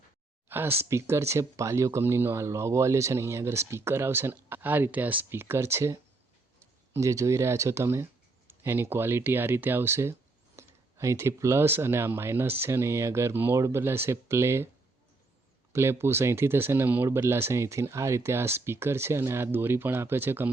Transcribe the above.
આ સ્પીકર છે, પાલિયો કંપનીનો આ લોગો આલ્યો છે અને અહીંયા આગળ સ્પીકર આવશે અને આ રીતે આ સ્પીકર છે જે જોઈ રહ્યા છો તમે, એની ક્વોલિટી આ રીતે આવશે. અહીંથી પ્લસ અને આ માઇનસ છે અને અહીંયા આગળ મોડ બદલાશે, પ્લે પુશ અહીંથી થશે અને મોડ બદલાશે અહીંથી. આ રીતે આ સ્પીકર છે અને આ દોરી પણ આપે છે.